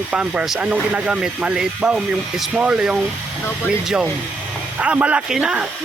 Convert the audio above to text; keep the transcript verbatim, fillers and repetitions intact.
Pampers, anong ginagamit? Maliit ba o yung small, yung medium? Ah, malaki na.